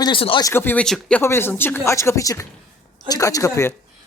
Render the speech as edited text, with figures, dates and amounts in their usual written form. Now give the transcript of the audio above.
Yapabilirsin. Aç kapıyı ve çık. Yapabilirsin. Çık. Aç kapıyı, çık. Çık, aç kapıyı.